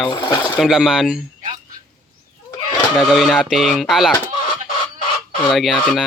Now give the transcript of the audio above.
Tapos itong laman, gagawin nating alak. So, lalagyan natin.